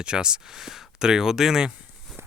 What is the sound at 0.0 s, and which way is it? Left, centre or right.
Speech, centre.